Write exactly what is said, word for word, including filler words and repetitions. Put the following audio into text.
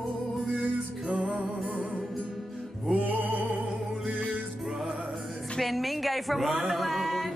All is calm, all is bright. It's Ben Mingay from Wonderland.